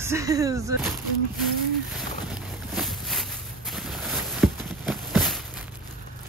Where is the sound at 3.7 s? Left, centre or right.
Centre.